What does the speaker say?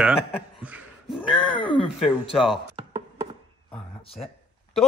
New filter. Oh, that's it.